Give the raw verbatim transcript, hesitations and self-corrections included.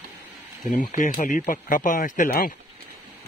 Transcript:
Tenemos que salir para acá, para este lado.